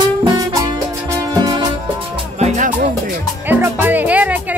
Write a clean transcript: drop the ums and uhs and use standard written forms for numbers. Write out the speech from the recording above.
Baila vos, hombre. El ropavejero es que